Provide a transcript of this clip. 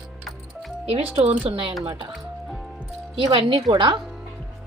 ఇవి స్టోన్స్ ఉన్నాయన్నమాట. ఇవన్నీ కూడా.